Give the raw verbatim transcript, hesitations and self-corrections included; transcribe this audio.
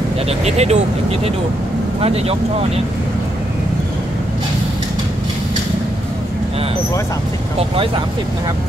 เดี๋ยวเดี๋ยวคิดให้ดูเดี๋ยวคิดให้ดู ถ้าจะยกช่อเนี้ย หกร้อยสามสิบ หกร้อยสามสิบนะครับ